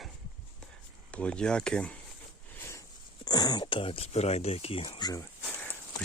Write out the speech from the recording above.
Плодяки. Так, збирай деякі вже.